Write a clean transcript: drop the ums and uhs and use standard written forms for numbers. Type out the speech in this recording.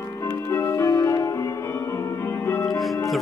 The